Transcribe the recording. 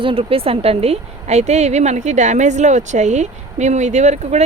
Rupees అంటండి. అయితే ఇవి మనకి డ్యామేజ్లో వచ్చాయి. మేము ఇది వరకు కూడా.